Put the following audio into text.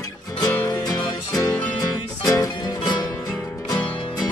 Haydi Ayşe'yi seviyor.